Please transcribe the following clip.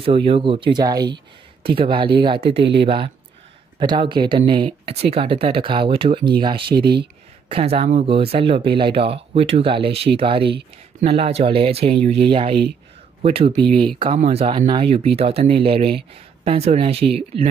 ဆိုရိုးကိုပြုကြ၏။ဒီကဘာလေးကတိတ်တိတ်လေးပါ။ပတောက်ကဲတနေ့အချစ်ကတသက်တခါဝတ္ထုအမည်ကရှိသည်။ခံစားမှုကိုဇက်လွတ်ပေးလိုက်တော့ဝတ္ထုကလည်းရှိသွားသည်။နှစ်လကျော်လဲအချိန်ယူရေးရ၏။ဝတ္ထုပြီး၍ကောင်းမွန်စွာအနားယူပြီးသောတနေ့လယ်တွင်ပန်းဆိုရန်ရှိလွ